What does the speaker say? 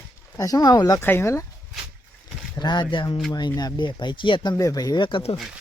આ શું આવું લખાયું હેલા? રાજા મુંબઈના બે ભાઈ ચિયા, તમે બે ભાઈ એક હતું.